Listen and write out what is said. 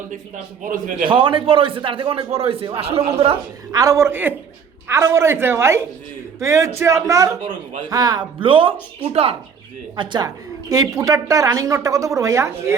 দেখছেন তার চেয়ে বড় ছিল। হ্যাঁ, অনেক বড় হয়েছে, তার থেকে অনেক বড় হয়েছে আসলে বন্ধুরা, আরো বড়, আরো বড় হয়েছে ভাই। তো এই হচ্ছে আপনার বড় হইবো, বাড়িতে। হ্যাঁ, ব্লো পুটার। জি। আচ্ছা, এই পুটারটা রানিং নটটা কত বড় ভাইয়া?